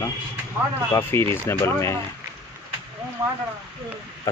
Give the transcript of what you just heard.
तो काफ़ी रीज़नेबल में है।